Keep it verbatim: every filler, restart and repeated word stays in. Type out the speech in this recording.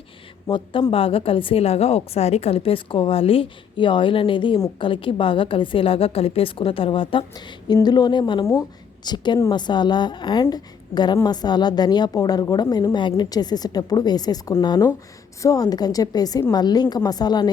మొత్తం బాగా కలిసేలాగా ఒకసారి కలిపేసుకోవాలి. ఈ ఆయిల్ అనేది ఈ ముక్కలకి బాగా కలిసేలాగా కలిపేసుకున్న తర్వాత ఇందులోనే మనము chicken masala and garam masala, dhaniya powder కూడా నేను మ్యాగ్నేట్ చేసేసేటప్పుడు వేసేసుకున్నాను. సో అందుకని చెప్పేసి మళ్ళీ ఇంకా మసాలా.